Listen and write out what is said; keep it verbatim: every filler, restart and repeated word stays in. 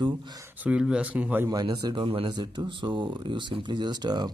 So you will be asking why minus z one minus z two. So you simply just uh,